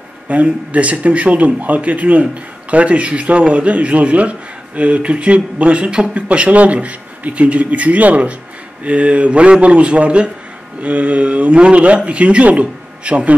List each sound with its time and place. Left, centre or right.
0.3 s speech: right